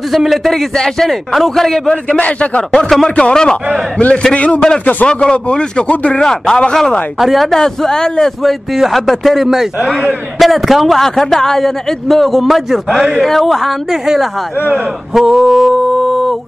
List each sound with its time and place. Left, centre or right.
0.1 s a man's voice: centre
0.5 s a man's voice: centre
2.0 s a man's voice: left
2.7 s a man's voice: centre
7.2 s a man's voice: centre
7.5 s a man's voice: centre
8.7 s a man's voice: centre
15.1 s a sound: centre